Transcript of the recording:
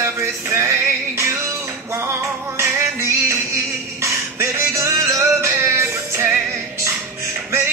Everything you want and need. Baby, good love and protection.